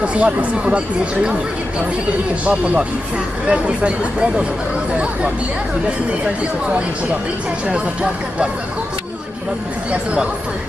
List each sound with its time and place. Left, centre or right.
0.0 s speech: right
2.4 s speech: right
7.7 s speech: centre